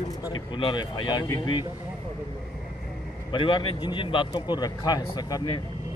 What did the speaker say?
उसकी पुनर् FIR भी हुई। परिवार ने जिन जिन बातों को रखा है, सरकार ने।